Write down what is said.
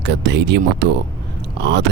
ధైర్యముతో.